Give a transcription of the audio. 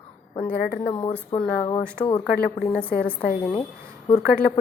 ಒಂದು 2ರಿಂದ 3 ಸ್ಪೂನ್ ಆಗುವಷ್ಟು ಹುರ್ಕಡ್ಲೆ ಪುಡಿನ ಸೇರಿಸ್ತಾ ಇದ್ದೀನಿ. ಹುರ್ಕಡ್ಲೆ ಪುಡಿ.